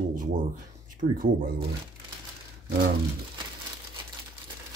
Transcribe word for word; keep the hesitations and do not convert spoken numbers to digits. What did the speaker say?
Tools work. It's pretty cool, by the way. Um,